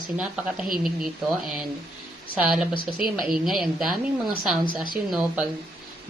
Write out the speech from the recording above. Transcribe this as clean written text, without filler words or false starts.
Kasi napakatahimik dito and sa labas kasi maingay, ang daming mga sounds, as you know, pag